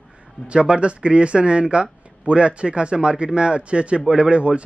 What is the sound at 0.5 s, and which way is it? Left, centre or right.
A man's voice, right.